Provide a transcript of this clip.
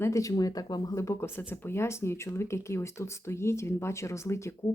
Знаєте, чому я так вам глибоко все це пояснюю? Чоловік, який ось тут стоїть, він бачить розлиті кубки.